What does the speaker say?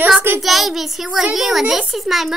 Poppy Davies, who are you? And this is my mum.